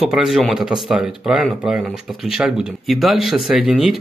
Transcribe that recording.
Чтоб разъем этот оставить, правильно? Правильно, мы же подключать будем. И дальше соединить.